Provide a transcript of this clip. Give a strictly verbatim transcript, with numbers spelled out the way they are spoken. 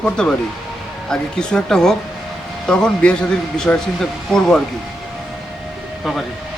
করতে পারি। আগে কিছু একটা হোক, তখন বিয়ে শাদীর বিষয়ে চিন্তা করবো আর কি। বাবারে।